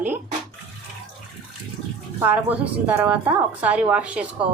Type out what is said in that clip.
పారబోసేసిన తర్వాత ఒకసారి వాష్ చేసుకోవాలి.